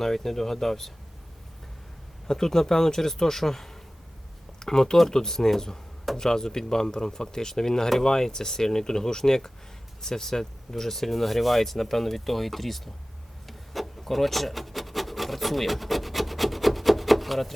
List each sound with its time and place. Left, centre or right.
0.0 s speech: centre
2.2 s speech: centre
13.5 s rub: centre